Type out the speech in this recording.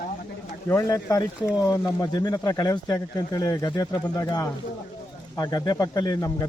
7ನೇ ತಾರೀಕು ನಮ್ಮ ಜಮೀನ್ ಹತ್ರ ಕಳೆ ಔಷಧಿ ಹಾಕಕ್ಕೆ ಅಂತೇಳಿ ಗದ್ದೆ ಹತ್ರ ಬಂದಾಗ ಆ ಗದ್ದೆ ಪಕ್ಕದಲ್ಲಿ ನಮ್ಮ ಗದ್ದೆ.